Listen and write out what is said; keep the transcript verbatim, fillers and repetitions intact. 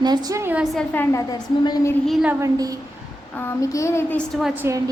Nurture yourself and others. మిమ్మల్ని మీరు heal అవ్వండి. మీకు ఏదైతే ఇష్టమో అది చేయండి.